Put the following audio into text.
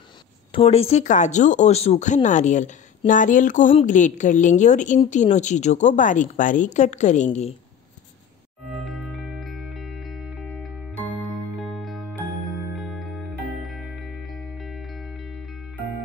थोड़े से काजू और सूखा नारियल। नारियल को हम ग्रेट कर लेंगे और इन तीनों चीज़ों को बारीक बारीक कट करेंगे।